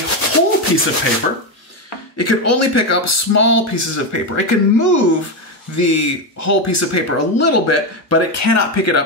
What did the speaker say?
Whole piece of paper. It can only pick up small pieces of paper. It can move the whole piece of paper a little bit, but it cannot pick it up.